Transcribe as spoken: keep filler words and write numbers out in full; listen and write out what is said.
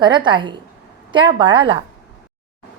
करत आहे त्या बाळाला.